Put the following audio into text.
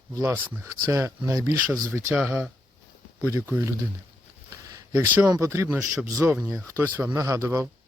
Власних – це найбільша звитяга будь-якої людини. Якщо вам потрібно, щоб зовні хтось вам нагадував,